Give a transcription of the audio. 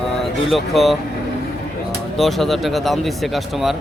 2,10,000 টাকা দাম দিচ্ছে কাস্টমার।